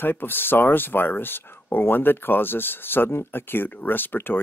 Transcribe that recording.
Type of SARS virus, or one that causes sudden acute respiratory.